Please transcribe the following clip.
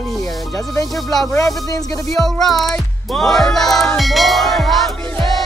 Here at Jazzy Venture Vlog, where everything's gonna be alright. More love, more happiness!